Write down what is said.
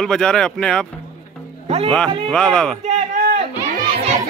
बजा रहे हैं अपने आप। वाह वाह वाह वाह।